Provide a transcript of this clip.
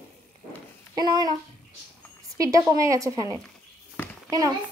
এ নাও, এ নাও, স্পিডটা কমে গেছে ফ্যানের, এ নাও।